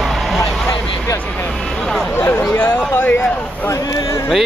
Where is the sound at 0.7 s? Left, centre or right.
Left.